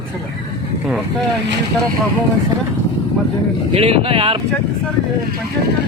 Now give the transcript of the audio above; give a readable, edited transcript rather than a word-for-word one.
Sir. ಮತ್ತೆ ಈ ಥರ ಪ್ರಾಬ್ಲಮ್ ಐತೆ ಸರ್, ಮತ್ತೇನಿಲ್ಲ. ಹೇಳಿರಣ್ಣ ಯಾರು? ಪಂಚಾಯತಿ ಸರ್, ಪಂಚಾಯತಿ.